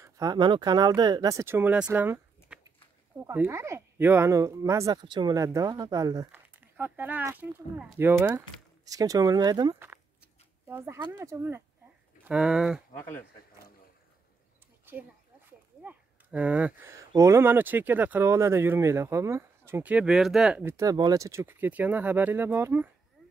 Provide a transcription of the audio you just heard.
Mana bu kanalda rosa cho'milasizlarmi? Qo'rqaman. Yo'q, anu mazza qilib cho'miladi-da balda. Kattalar hech kim cho'miladi. Yo'q, a? Hech kim cho'milmaydimi? Yozda hamma cho'miladi. Ha. Nima qilyapsiz kanalda? Ha. O'g'lim, mana chekkada qirg'oqlarda yurmanglar, xo'pmi? Chunki bu yerda bitta bolacha cho'kib ketgandan xabaringlar bormi?